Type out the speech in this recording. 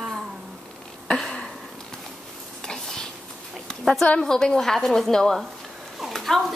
That's what I'm hoping will happen with Noah. How old